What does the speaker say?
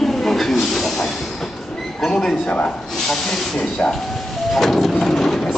ご注意ください。この電車は各駅停車高槻市行きです。